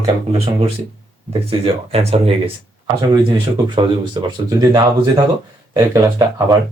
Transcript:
Calculation করছি, দেখছি যে অ্যান্সার হয়ে গেছে। আশা করি জিনিসটা খুব সহজে বুঝতে পারছো। যদি না বুঝে থাকো তাহলে ক্লাসটা আবার।